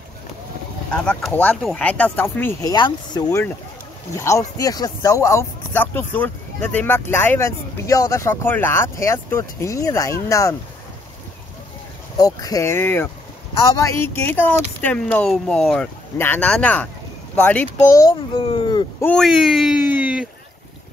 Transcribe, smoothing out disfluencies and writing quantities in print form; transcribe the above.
Aber Karl, du hättest auf mich hören sollen. Ich hab's dir schon so oft gesagt, du sollst nicht immer gleich, wenn's Bier oder Schokolade hörst, dorthin rennen. Okay, aber ich geh trotzdem nochmal. Na, na, na, weil ich baden will. Ui.